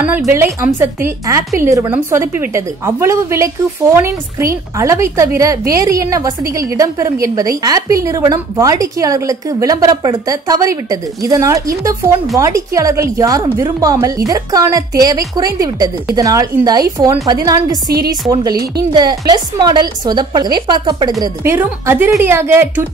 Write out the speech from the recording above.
ஆனால் விலை அம்சத்தில் ஆப்பிள் நிறுவனம் சொதப்பிவிட்டது. அவ்வளவு விலைக்கு போனின் ஸ்கிரீன் அளவை தவிர வேறு என்ன வசதிகள் இடம்பெறும் என்பதை ஆப்பிள் நிறுவனம் வாடிக்கையாளர்களுக்கு விளம்பரப்படுத்த தவறிவிட்டது. இதனால் இந்த போன் வாடிக்கையாளர்கள் யாரும் விரும்பாமல் இதற்கான தேவை குறைந்துவிட்டது. இதனால் இந்த ஐபோன் 14 சீரிஸ் போன்களில் இந்த பிளஸ் மாடல் சொதப்பலாகவே பார்க்கப்படுகிறது. பெரும் அதிரடியாக.